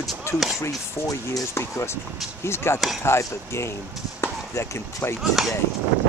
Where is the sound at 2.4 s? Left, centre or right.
Left.